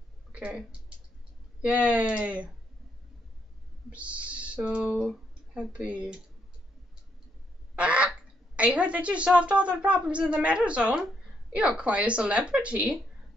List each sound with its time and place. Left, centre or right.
0.3 s a woman's voice: centre
3.9 s speech: centre
4.8 s speech: centre
5.8 s a woman's voice: centre
7.7 s goose: centre
8.5 s a woman's voice: centre